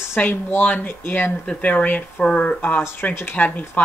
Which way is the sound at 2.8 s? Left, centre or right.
Left.